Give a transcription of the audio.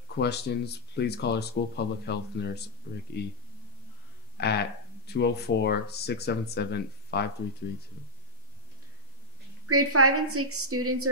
Questions, please call our school public health nurse, Ricky, at 204-677-5332. Grade 5 and 6 students are